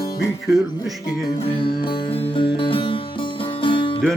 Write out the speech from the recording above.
bükülmüş gibi.